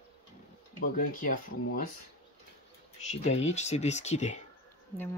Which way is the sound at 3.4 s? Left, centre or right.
Centre.